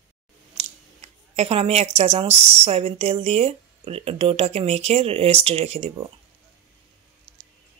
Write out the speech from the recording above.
এখন আমি 1 চা চামচ সয়াবিন তেল দিয়ে ডোটাকে মেখে রেস্টে রেখে দিব।